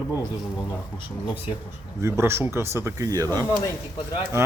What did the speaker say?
По-любому же должен на новых машинах, на всех машинах. Віброшумка все-таки є, да? Ну, маленький квадратик.